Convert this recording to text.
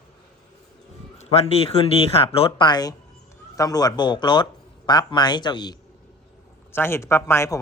วันดีคืนดีขับรถไป ตำรวจโบกรถ ปรับไหมเจ้าอีก สาเหตุที่ปรับไหมเพราะ